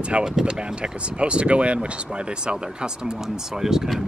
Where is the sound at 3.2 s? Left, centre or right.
Centre.